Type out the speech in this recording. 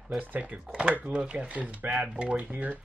Let's take a quick look at this bad boy here.